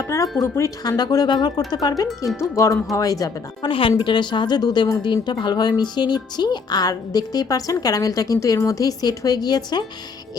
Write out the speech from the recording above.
আপনারা পুরোপুরি ঠান্ডা করে ব্যবহার করতে পারবেন, কিন্তু গরম হওয়াই যাবে না। এখন হ্যান্ড বিটারের সাহায্যে দুধ এবং ডিমটা ভালোভাবে মিশিয়ে নিচ্ছি। আর দেখতেই পারছেন ক্যারামেলটা কিন্তু এর মধ্যেই সেট হয়ে গিয়েছে।